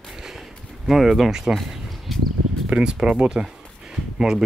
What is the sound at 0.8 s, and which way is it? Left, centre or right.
Speech, centre.